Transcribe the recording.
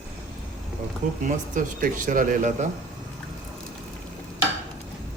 खूप मस्त टेक्स्चर आलेलं आता.